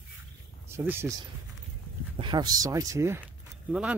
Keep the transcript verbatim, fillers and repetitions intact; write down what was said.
So this is the house site here, and the land.